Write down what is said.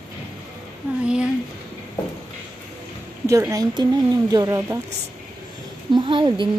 Ayan. 99 yung Durabox. Mahal din.